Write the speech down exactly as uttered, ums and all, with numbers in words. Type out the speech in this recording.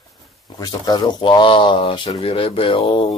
In questo caso qua servirebbe o